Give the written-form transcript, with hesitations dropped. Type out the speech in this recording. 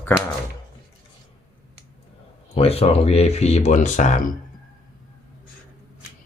9หวยซอง VIP บน3